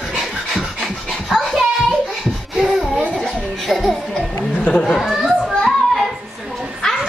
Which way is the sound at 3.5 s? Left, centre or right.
Centre.